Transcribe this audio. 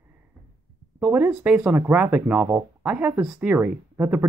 Though it is based on a graphic novel, I have this theory that the